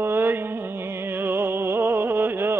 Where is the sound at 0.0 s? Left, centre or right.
Right.